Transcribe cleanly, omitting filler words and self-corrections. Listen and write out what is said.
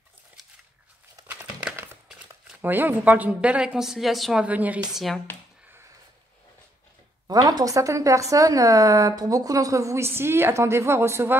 Vous voyez, on vous parle d'une belle réconciliation à venir ici. Hein. Vraiment, pour certaines personnes, pour beaucoup d'entre vous ici, attendez-vous à recevoir